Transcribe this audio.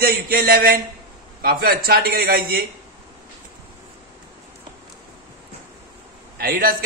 UK 11, काफी अच्छा article है गाइस ये। एडिडास।